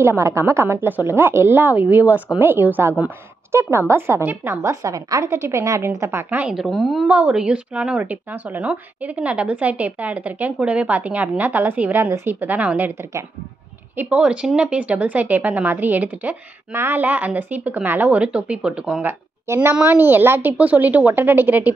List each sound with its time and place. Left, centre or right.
0.0 s a woman's voice: right
3.5 s a woman's voice: right
4.8 s a woman's voice: right
5.3 s a woman's voice: right
6.5 s speech: centre
7.1 s a woman's voice: centre
8.0 s a woman's voice: right
14.1 s speech: centre
16.7 s a woman's voice: right
17.0 s speech: right
19.0 s a woman's voice: right
19.7 s a woman's voice: right
20.5 s speech: right